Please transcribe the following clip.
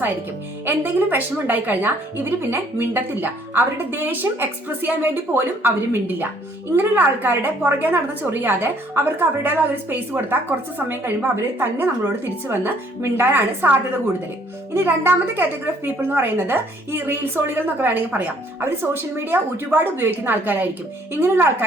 ആയിരിക്കും. എന്തെങ്കിലും വിഷമം ഉണ്ടായി കഴിഞ്ഞാൽ ഇവര് പിന്നെ മിണ്ടത്തില്ല. അവരുടെ ദേഷ്യം എക്സ്പ്രസ് ചെയ്യാൻ വേണ്ടി പോലും അവർ മിണ്ടില്ല. ഇങ്ങനെയുള്ള ആൾക്കാരുടെ പുറകെ നടന്ന് ചൊറിയാതെ അവർക്ക് അവരുടേതായ ഒരു സ്പേസ് കൊടുത്താൽ കുറച്ച് സമയം കഴിയുമ്പോൾ അവർ തന്നെ നമ്മളോട് തിരിച്ചു വന്ന് മിണ്ടാനാണ് സാധ്യത കൂടുതൽ. ഇനി രണ്ടാമത്തെ category of people എന്ന് പറയുന്നത് ഈ റീൽസോളികൾ എന്നൊക്കെ വേണമെങ്കിൽ പറയാം. അവർ സോഷ്യൽ മീഡിയ ഒരുപാട് ഉപയോഗിക്കുന്ന ആൾക്കാരായിരിക്കും. ഇങ്ങനെയുള്ള ആൾക്കാർ.